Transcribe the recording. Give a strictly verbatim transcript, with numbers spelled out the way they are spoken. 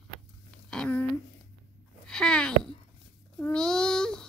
Um, hi. Me.